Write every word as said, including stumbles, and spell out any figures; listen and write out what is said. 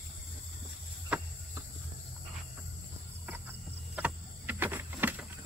(no speech)